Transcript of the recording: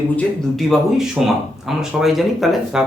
ত্রিভুজের দুটি বাহুই সমান, আমরা সবাই জানি। তাহলে তার